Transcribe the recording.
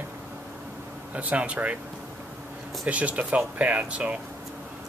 That sounds right. It's just a felt pad, so.